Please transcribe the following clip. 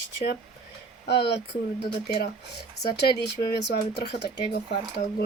Ale kurde, dopiero zaczęliśmy, więc mamy trochę takiego farta ogólnie.